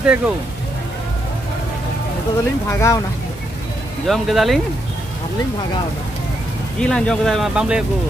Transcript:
ᱱᱤᱛᱚᱜ ᱫᱚᱞᱤᱧ ᱵᱷᱟᱜᱟᱣᱱᱟ। ᱡᱚᱢ ᱠᱮᱫᱟᱞᱤᱧ ᱟᱨᱞᱤᱧ ᱵᱷᱟᱜᱟᱣᱱᱟ। ᱪᱮᱫ ᱞᱟᱝ ᱡᱚᱢ ᱠᱮᱫᱟ ᱵᱟᱢ ᱞᱟᱹᱭ ᱠᱚ?